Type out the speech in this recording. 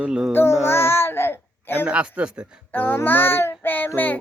তোমার এমনি আস্তে আস্তে। তোমার প্রেমে।